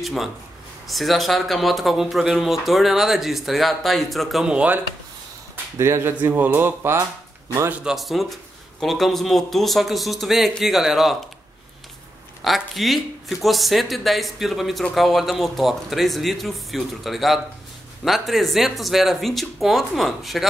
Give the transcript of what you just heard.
Mano, vocês acharam que a moto tá com algum problema no motor? Não é nada disso, tá ligado? Tá aí, trocamos o óleo. O Adriano já desenrolou, pá, manja do assunto. Colocamos o Motul, só que o susto vem aqui, galera, ó. Aqui ficou 110 pila pra me trocar o óleo da motoca. 3 litros e o filtro, tá ligado? Na 300, velho, era 20 conto, mano. Chegava